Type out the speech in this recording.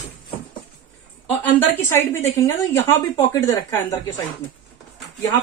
और अंदर की साइड भी देखेंगे तो यहाँ भी पॉकेट दे रखा है अंदर की साइड में, यहाँ।